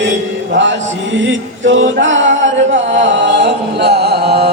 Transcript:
ভাসি সোনার বাংলা।